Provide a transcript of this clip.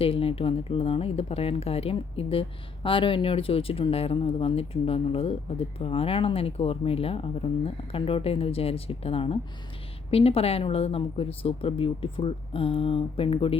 സെയിലിനായിട്ട് വന്നിട്ടുള്ളതാണ്. ഇത് പറയാൻ കാര്യം, ഇത് ആരോ എന്നോട് ചോദിച്ചിട്ടുണ്ടായിരുന്നു അത് വന്നിട്ടുണ്ടോ എന്നുള്ളത്. അതിപ്പോൾ ആരാണെന്ന് എനിക്ക് ഓർമ്മയില്ല, അവരൊന്ന് കണ്ടോട്ടെ എന്ന് വിചാരിച്ചിട്ടതാണ്. പിന്നെ പറയാനുള്ളത്, നമുക്കൊരു സൂപ്പർ ബ്യൂട്ടിഫുൾ പെൺകൊടി.